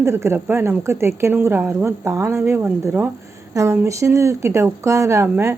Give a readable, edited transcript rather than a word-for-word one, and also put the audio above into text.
இருக்கிறப்ப நமக்கு தைக்கணுங்கிற ஆர்வம் தானாகவே வந்துடும். நம்ம மிஷின் கிட்ட உட்காராம.